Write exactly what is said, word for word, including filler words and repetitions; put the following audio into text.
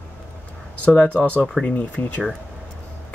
So that's also a pretty neat feature.